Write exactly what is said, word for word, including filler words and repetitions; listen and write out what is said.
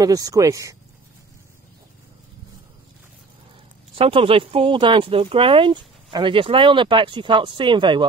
They're going to squish. Sometimes they fall down to the ground and they just lay on their backs so you can't see them very well.